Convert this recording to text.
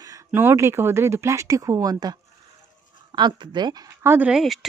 ನೋಡಲಿಕ್ಕೆ ಹೋದರೆ ಇದು ಪ್ಲಾಸ್ಟಿಕ್ ಹೂವು ಅಂತ ಆಗ್ತದೆ. ಆದರೆ ಎಷ್ಟು.